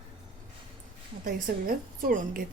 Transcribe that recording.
आता हे सगळं चोळून घेते.